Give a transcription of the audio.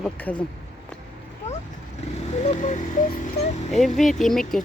Bakalım. Bak. Buna bakmıştım. Evet, yemek.